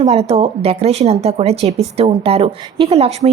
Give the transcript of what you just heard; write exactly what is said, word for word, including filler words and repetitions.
వాళ్ళతో డెకరేషన్ అంతా కూడా చేపిస్తూ ఉంటారు. ఇక లక్ష్మి.